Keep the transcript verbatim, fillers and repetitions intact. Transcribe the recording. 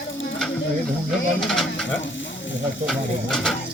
ฮะ